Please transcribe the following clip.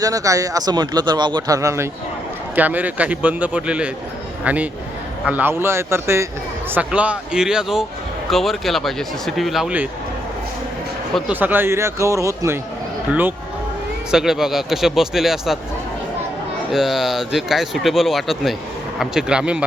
जनक आहे असं म्हटलं तर वावगं ठरणार नाही. कॅमेरे काही बंद पडलेले आहेत आणि लावलं आहे तर ते सगळा एरिया जो कवर केला पाहिजे. CCTV लावले पण तो सगळा एरिया कवर होत नाही. लोक सगळे बघा कसे बसलेले असतात, जे काय सुटेबल वाटत नाही. आमचे ग्रामीण.